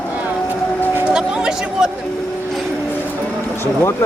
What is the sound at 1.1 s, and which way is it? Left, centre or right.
Speech, centre.